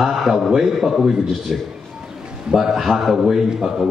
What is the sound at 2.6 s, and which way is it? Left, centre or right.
A man's voice, centre.